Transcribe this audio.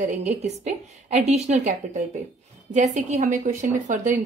करेंगे किस पे, एडिशनल कैपिटल पे। जैसे कि हमें क्वेश्चन में फर्दर।